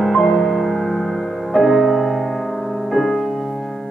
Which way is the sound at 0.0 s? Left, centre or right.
Centre.